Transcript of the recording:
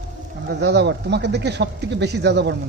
আমরা যাযাবর, তোমাকে দেখে সব থেকে বেশি যাযাবর মনে।